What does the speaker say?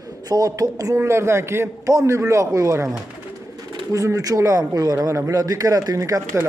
Soat 9-10lardan keyin ponni bular qo'yib yuboraman. O'zim uchuqlarni qo'yib yuboraman. Mana bular dekorativniy kaptalar.